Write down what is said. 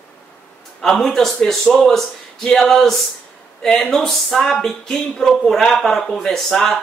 Há muitas pessoas que elas não sabem quem procurar para conversar.